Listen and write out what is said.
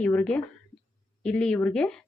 ಇಲ್ಲಿ ಇವ್ರಿಗೆ.